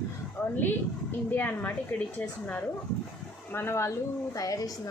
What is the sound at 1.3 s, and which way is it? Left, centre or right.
Speech, left.